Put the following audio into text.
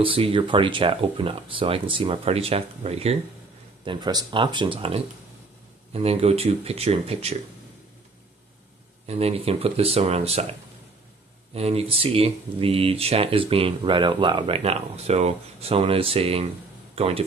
You'll see your PartyChat open up. So I can see my PartyChat right here. Then press options on it, and then go to picture in picture. And then you can put this somewhere on the side. And you can see the chat is being read out loud right now. So someone is saying, going to